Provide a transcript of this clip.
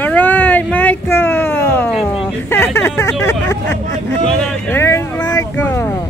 All right, Michael. There's Michael.